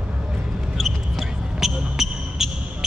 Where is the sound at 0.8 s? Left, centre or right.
Centre.